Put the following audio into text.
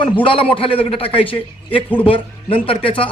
पण बुडाला मोठाले दगड टाकायचे 1 फूटभर, नंतर त्याचा.